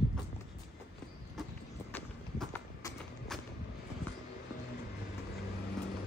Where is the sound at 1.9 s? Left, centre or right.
Centre.